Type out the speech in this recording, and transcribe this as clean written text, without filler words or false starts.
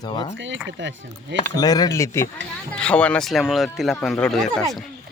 लय रडली ती, हवा नसल्यामुळं तिला पण रडू येत असं.